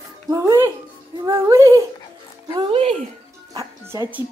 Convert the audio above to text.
Bah oui, bah oui, bah oui. Ah, j'ai.